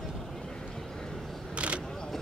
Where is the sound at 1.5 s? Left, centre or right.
Right.